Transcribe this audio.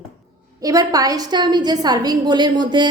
এবার পায়েসটা আমি যে সার্ভিং বোলের মধ্যে